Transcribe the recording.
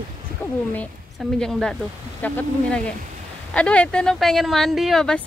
Sukabumi. Sami jeung enda tuh. Caket bumi lagi. Aduh, itu nu pengen mandi, Bapak.